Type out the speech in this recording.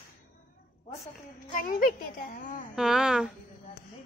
ಕಣ್ಬಿಟ್ಟಿದೆ. ಹಾಂ.